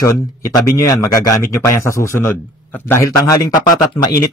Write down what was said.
Itabi nyo yan, magagamit nyo pa yan sa susunod. At dahil tanghaling tapat at mainit